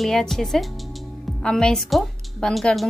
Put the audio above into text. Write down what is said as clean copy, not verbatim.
लिया अच्छे से। अब मैं इसको बंद कर दूँगी।